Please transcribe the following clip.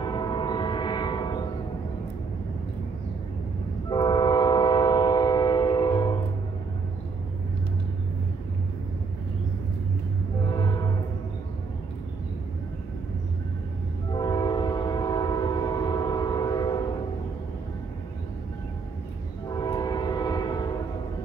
(no speech)